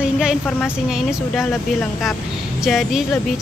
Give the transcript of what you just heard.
Sehingga informasinya ini sudah lebih lengkap. Jadi lebih